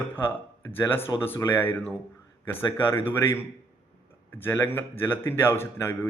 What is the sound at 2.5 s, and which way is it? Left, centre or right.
Speech, left.